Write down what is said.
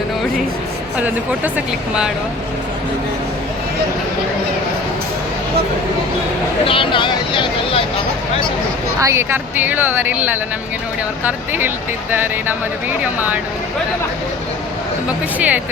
ನೋಡಿ, ಅದೊಂದು ಫೋಟೋ ಸಹ ಕ್ಲಿಕ್ ಮಾಡುವ. ಹಾಗೆ ಕರ್ದು ಹೇಳುವವರಿಲ್ಲಲ್ಲ ನಮಗೆ. ನೋಡಿ, ಅವರು ಕರ್ದು ಹೇಳ್ತಿದ್ದಾರೆ ನಮ್ಮದು ವಿಡಿಯೋ ಮಾಡು ಅಂತ. ತುಂಬ ಖುಷಿ ಆಯಿತು.